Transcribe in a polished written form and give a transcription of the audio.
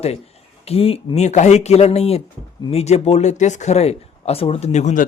की मी काही केलं नाहीये, मी जे बोलले तेच खरं आहे, असं म्हणून ते निघून जाते.